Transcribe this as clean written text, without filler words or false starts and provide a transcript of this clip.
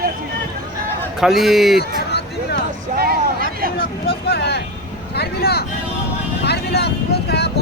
Khalid.